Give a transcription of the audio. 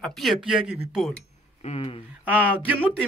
Apye apyeya ki i wi pol. Gin mutimme.